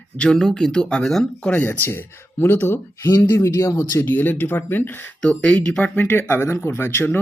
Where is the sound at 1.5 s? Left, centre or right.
Left.